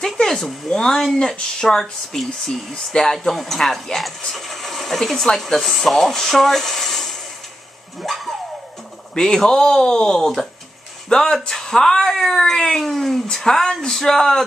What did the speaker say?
Think there's one shark species that I don't have yet. I think it's like the saw shark. Behold! The tiring Tancha